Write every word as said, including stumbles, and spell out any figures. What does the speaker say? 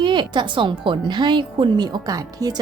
จะส่งผลให้คุณมีโอกาสที่จะ